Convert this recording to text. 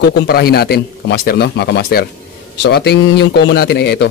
Kukumparahin natin, kamaster, no, mga kamaster. So ating yung common natin ay ito.